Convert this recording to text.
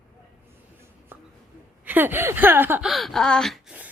아.